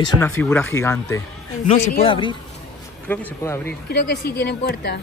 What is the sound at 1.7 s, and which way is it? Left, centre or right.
Speech, left.